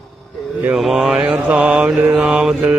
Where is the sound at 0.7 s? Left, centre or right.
Centre.